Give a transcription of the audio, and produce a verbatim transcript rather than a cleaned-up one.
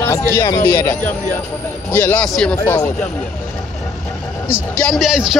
A Gambia that. Gambia. Yeah, last year I forward. Gambia. It's Gambia is.